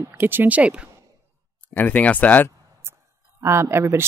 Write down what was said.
Get you in shape. Anything else to add? Everybody